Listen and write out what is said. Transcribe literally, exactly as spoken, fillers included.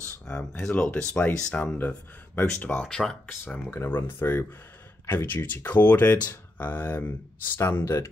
Um, here's a little display stand of most of our tracks, and we're gonna run through heavy duty corded, um, standard.